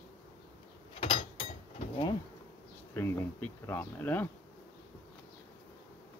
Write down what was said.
Bun, strâng un pic ramele.